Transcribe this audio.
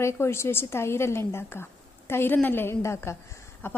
ഒഴിച്ച് വെച്ച് തൈരല്ലേ ഉണ്ടാക്കുക, തൈരെന്നല്ലേ ഉണ്ടാക്കുക. അപ്പോൾ.